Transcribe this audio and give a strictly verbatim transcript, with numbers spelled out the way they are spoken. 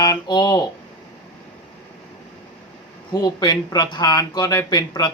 ารย์โอ ผู้เป็นประธานก็ได้เป็นประ